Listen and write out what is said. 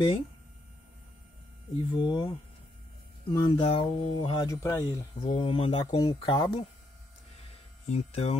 Bem, e vou mandar o rádio para ele. Vou mandar com o cabo. Então.